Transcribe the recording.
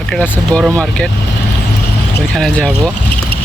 Market আছে, বড় market, ওইখানে যাব।